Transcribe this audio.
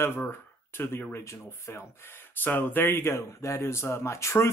To the original film. So there you go. That is my true